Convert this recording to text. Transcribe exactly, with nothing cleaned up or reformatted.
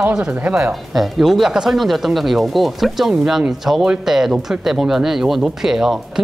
호스에서 해봐요. 네, 요게 아까 설명드렸던 게 요거고, 특정 유량이 적을 때 높을 때 보면은 요건 높이에요.